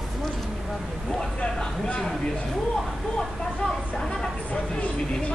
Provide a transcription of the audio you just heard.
Можно мне воды? Будьте любезны. Вот, пожалуйста, она так всю жизнь.